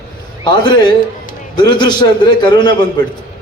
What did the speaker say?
ಆದರೆ ದುರದೃಷ್ಟ ಅಂದರೆ ಕರೋನಾ ಬಂದ್ಬಿಡ್ತು.